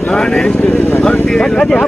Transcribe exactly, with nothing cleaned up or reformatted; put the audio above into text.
நானே ஆர்டிஐ.